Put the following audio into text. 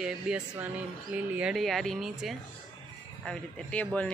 બેસવાની લીલી હરિયાળી નીચે આવી રીતે ટેબલ.